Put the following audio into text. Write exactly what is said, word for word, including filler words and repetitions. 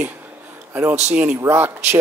I don't see any rock chips.